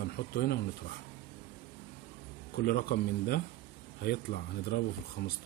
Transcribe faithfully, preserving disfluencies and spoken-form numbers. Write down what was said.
هنحطه هنا ونطرحه. كل رقم من ده هيطلع هنضربه في الخمستاشر.